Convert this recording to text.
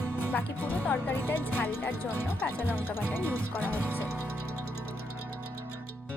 বাকি পুরো তরকারিটার ঝালটার জন্য কাঁচা লঙ্কা বাটা ইউজ করা হচ্ছে।